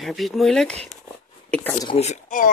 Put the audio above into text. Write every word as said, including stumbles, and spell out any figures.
Heb je het moeilijk? Ik kan toch niet... Oh.